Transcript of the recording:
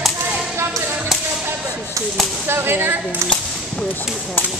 She should not have them where she's having.